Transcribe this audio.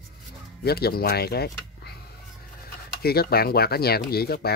Vét vòng ngoài cái. Khi các bạn quạt ở nhà cũng vậy, các bạn.